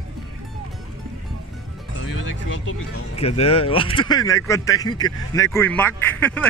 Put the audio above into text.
Там има някакви лаптопи. Къде е? Лаптопи, някаква техника, някой мак.